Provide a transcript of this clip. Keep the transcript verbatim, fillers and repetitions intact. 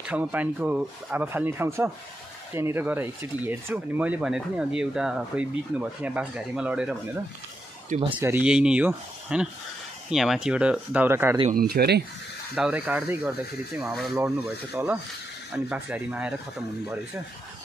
ठाउँमा पानीको आभा फाल्ने ठाउँ छ, त्यहाँनिर गएर एकचोटि हेर्छु। अनि मैले भनेको थिएँ नि अघि एउटा कोही बित्नु भएको थियो यहाँ बाँसघारीमा लडेर भनेर, त्यो बाँसघारी यही नै हो होइन। यहाँ माथिबाट दाउरा काट्दै हुनुहुन्थ्यो अरे, दाउरा काट्दै गर्दाखेरि चाहिँ उहाँबाट लड्नु भएछ तल, अनि बाँसघारीमा आएर खतम हुनुभयो रहेछ।